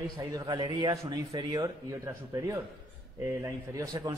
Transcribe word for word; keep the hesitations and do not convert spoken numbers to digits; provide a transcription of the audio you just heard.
Hay dos galerías, una inferior y otra superior. Eh, la inferior se